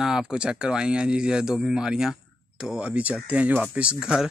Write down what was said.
आपको चेक करवाई हैं जी ये दो बीमारियाँ। तो अभी चलते हैं जी वापस घर।